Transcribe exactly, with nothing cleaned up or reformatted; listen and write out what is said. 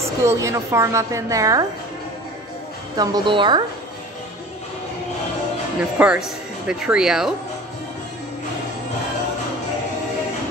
School uniform up in there. Dumbledore. And of course, the trio.